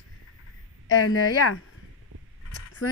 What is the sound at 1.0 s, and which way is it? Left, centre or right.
Speech, left.